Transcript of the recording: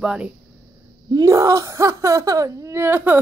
Bonnie. No! No!